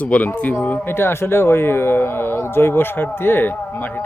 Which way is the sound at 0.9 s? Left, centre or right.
Left.